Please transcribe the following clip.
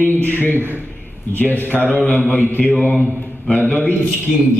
Іншych, gdzie z Karolem Wojtyłą w Wadowickim.